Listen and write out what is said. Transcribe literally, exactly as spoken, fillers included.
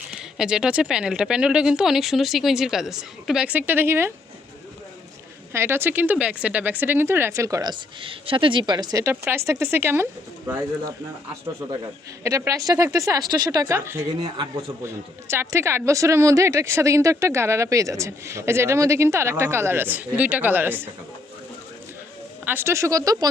এই যে এটা হচ্ছে প্যানেলটা, প্যানেলটা কিন্তু অনেক সুন্দর সিকোয়েন্সির কাজ আছে। একটু ব্যাক সাইডটা দেখি ভাই। হ্যাঁ, এটা হচ্ছে কিন্তু ব্যাক সাইডটা, ব্যাক সাইডে কিন্তু র্যাফেল করা আছে, সাথে জিপার আছে। এটা প্রাইস থাকতেছে কেমন? প্রাইস হলো আপনার আটশো টাকা। এটা প্রাইসটা থাকতেছে আটশো টাকা। চার থেকে নিয়ে আট বছর পর্যন্ত। চার থেকে আট বছরের মধ্যে এটার সাথে কিন্তু একটা গারারা পেয়ে যাচ্ছেন। এই যে এটার মধ্যে কিন্তু আরেকটা কালার আছে, দুইটা কালার আছে। আটশো কত?